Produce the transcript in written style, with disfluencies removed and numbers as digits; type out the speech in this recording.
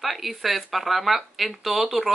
Y se desparrama en todo tu rostro.